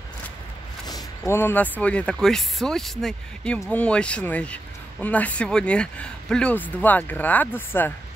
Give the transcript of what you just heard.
Он у нас сегодня такой сочный и мощный. У нас сегодня плюс 2 градуса.